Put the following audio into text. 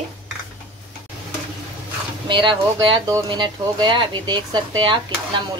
मेरा हो गया, 2 मिनट हो गया। अभी देख सकते हैं आप कितना।